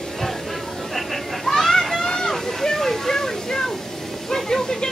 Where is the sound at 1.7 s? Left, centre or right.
Centre.